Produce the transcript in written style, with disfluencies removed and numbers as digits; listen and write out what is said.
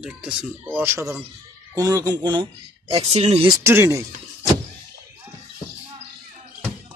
দেখতেছেন অসাধারণ, কোনো রকম কোনো অ্যাক্সিডেন্ট হিস্টোরি নেই।